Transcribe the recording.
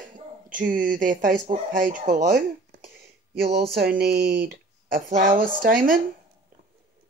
To their Facebook page below. You'll also need a flower stamen.